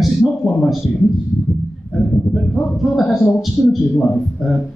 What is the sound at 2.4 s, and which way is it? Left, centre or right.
Speech, centre.